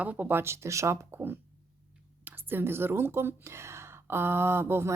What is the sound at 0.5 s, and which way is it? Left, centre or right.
Speech, right.